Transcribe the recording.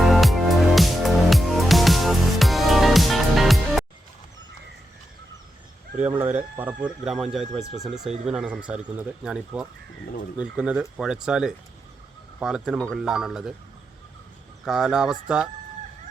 പ്രിയമുള്ളവരെ, പറപ്പൂർ ഗ്രാമപഞ്ചായത്ത് vice president സെയ്ദ്ബിനാണ് സംസാരിക്കുന്നത്. ഞാനിപ്പോൾ നിൽക്കുന്നത് പുഴച്ചാല് പാലത്തിന് മുകളിലാണുള്ളത്. കാലാവസ്ഥ